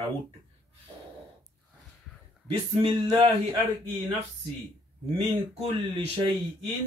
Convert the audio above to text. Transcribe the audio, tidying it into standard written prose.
Wuttu. بسم الله أرقي نفسي من كل شيء.